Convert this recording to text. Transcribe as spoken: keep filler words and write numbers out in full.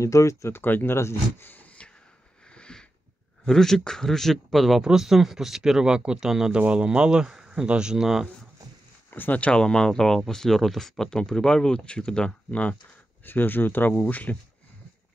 Не доится, только один раз в день. Рыжик, рыжик под вопросом. После первого окота она давала мало. Даже на... Сначала мало давала, после родов потом прибавила, чуть когда на свежую траву вышли.